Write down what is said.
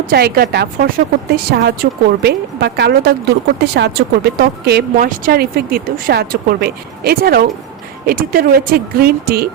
জায়গাটা ফর্সা করতে সাহায্য করবে বা কালো দাগ দূর করতে সাহায্য করবে, ত্বককে ময়েশ্চার ইফেক্ট দিতেও সাহায্য করবে। এছাড়াও এটিতে রয়েছে গ্রিন টি।